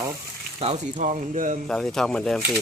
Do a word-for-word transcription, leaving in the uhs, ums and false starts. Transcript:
เสาสีทองเหมือนเดิม เสาสีทองเหมือนเดิมสี่